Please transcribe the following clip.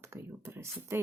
Йопересете.